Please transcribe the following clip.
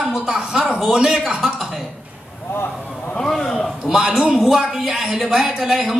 मुतहर होने का हक है। तो मालूम हुआ कि ये अहले बैत अलैहिम।